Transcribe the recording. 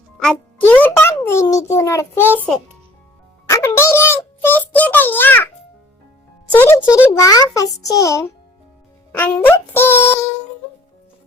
அது கியூட்டா இருந்தது இன்னைக்கு உன்னோட ஃபேஸ். அப்ப டெய்லி ஃபேஸ் கியூட்டா இல்லையா? சரி சரி, வா ஃபர்ஸ்ட். வந்துட்டேன்.